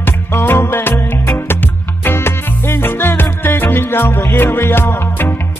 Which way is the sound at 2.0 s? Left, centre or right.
Left.